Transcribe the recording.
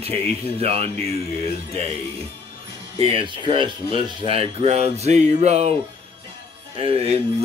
On New Year's Day. It's Christmas at Ground Zero, and in